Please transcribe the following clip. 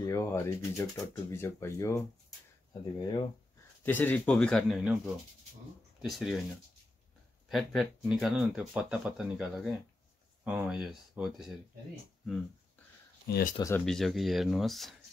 यो हरि बिजोक टट्टु बिजोक भइयो साथीभाइ हो। त्यसरी कोपी काट्ने होइन ब्रो, त्यसरी होइन, फ्याट फ्याट निकाल्नु न, त्यो पत्ता पत्ता निकाल के। अँ यस हो त्यसरी। यस्तो छ बिजोकी, हेर्नुहोस्।